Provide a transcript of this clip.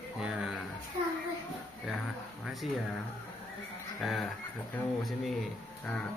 Ya. Ya, makasih ya. Nah, kamu sini. Nah.